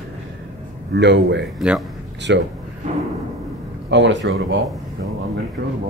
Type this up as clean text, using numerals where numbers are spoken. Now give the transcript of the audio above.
No way. Yeah. So I want to throw the ball. So I'm going to throw the ball.